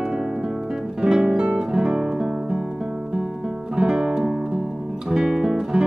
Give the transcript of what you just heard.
(no speech)